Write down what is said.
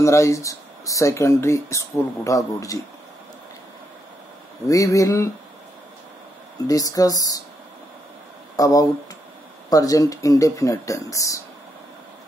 Sunrise Secondary School, Gudha Godji. We will discuss about present indefinite tense.